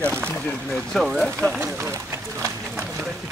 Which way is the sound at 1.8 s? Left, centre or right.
Right.